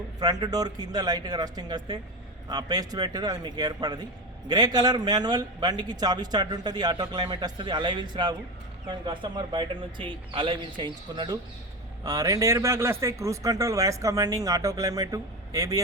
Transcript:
Front door కింద లైట్గా rusting వస్తే పేస్ట్ పెట్టారు, అది మీకు ఏర్పడది. Grey colour manual, బండికి చాబీ స్టార్ట్ ఉంటుంది, ఆటో క్లైమేట్ వస్తుంది, అలాయ్ వీల్స్ రావు, కానీ కస్టమర్ బయట నుంచి అలాయ్ వీల్స్ చేయించుకున్నాడు. రెండు ఎయిర్ బ్యాగులు వస్తాయి, cruise control, voice commanding, auto climate, ABS.